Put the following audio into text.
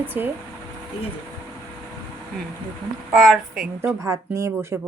ঠিক আছে। দেখুন, পারফেক্ট। আমি তো ভাত নিয়ে বসে।